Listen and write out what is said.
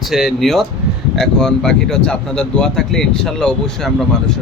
নিয়ত। এখন বাকিটা হচ্ছে আপনাদের দোয়া থাকলে ইনশাল্লাহ অবশ্যই আমরা মানুষের।